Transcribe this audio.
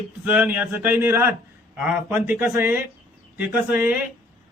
गिफ्टचं याचं काही नाही राहत. पण ते कसं आहे.